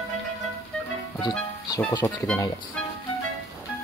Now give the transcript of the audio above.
味、塩コショウつけてないやつ。